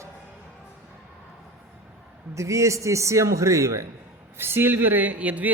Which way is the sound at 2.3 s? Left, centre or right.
Right.